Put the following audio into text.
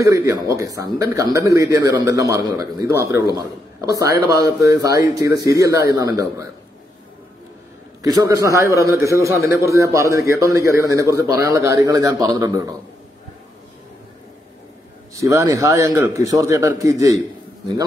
Create ചെയ്യണം. Okay, content create ചെയ്യാൻ വേറെ എന്തെല്ലാം മാർഗ്ഗങ്ങൾ കിടക്കുന്നത്, ഇത് മാത്രമേ ഉള്ള മാർഗ്ഗം. അപ്പൊ സായിയുടെ ഭാഗത്ത് സായി ചെയ്ത ശരിയല്ല എന്നാണ് എന്റെ അഭിപ്രായം. കിഷോർ കൃഷ്ണ ഹായ് പറയുന്നത്. കിഷോർ കൃഷ്ണ, നിന്നെക്കുറിച്ച് ഞാൻ പറഞ്ഞത് കേട്ടോന്ന് എനിക്കറിയണം. നിന്നെക്കുറിച്ച് പറയാനുള്ള കാര്യങ്ങൾ ഞാൻ പറഞ്ഞിട്ടുണ്ട് കേട്ടോ. ശിവാനി ഹായ് അങ്കിൾ, കിഷോർ ചേട്ടൻ കി ജയ്. നിങ്ങൾ.